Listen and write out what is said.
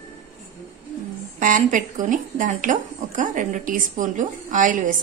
Pan పెట్టుకొని దాంట్లో ఒక 2 టీ స్పూన్లు ఆయిల్ వేసుకోవాలి.